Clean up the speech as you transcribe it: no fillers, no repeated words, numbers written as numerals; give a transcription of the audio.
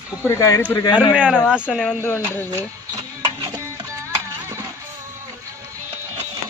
உப்பு இருக்கா, இனிப்பு இருக்கா? அருமையான வாசனை வந்து கொண்டிருக்கு.